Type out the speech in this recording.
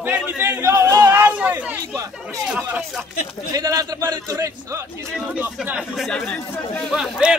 Fermi, fermi, oh, oh, vieni qua. Vieni dall'altra parte del torrente. No, qua, fermo.